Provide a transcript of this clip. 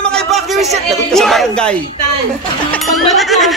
Mga evacuees yan. Lagot ka sa barangay. Pagbalik.